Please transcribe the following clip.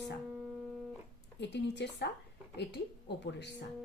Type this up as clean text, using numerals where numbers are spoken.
সা, এটি নিচের সা, এটি ওপরের সা।